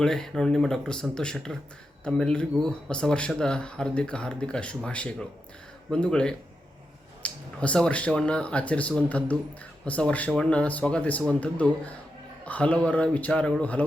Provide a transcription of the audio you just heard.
ನಾನು ನಿಮ್ಮ ಡಾಕ್ಟರ್ ಸಂತೋಷ್ ಶೆಟ್ಟರ್. ತಮ್ಮೆಲ್ಲರಿಗೂ ಹೊಸ ವರ್ಷದ ಹಾರ್ದಿಕ ಹಾರ್ದಿಕ ಶುಭಾಶಯಗಳು. ಬಂಧುಗಳೇ, ಹೊಸ ವರ್ಷವನ್ನು ಆಚರಿಸುವಂಥದ್ದು, ಹೊಸ ವರ್ಷವನ್ನು ಸ್ವಾಗತಿಸುವಂಥದ್ದು ಹಲವರ ವಿಚಾರಗಳು, ಹಲವು.